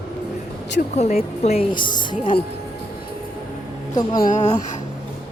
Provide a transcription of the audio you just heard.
Chocolate place. Yan. Ito mga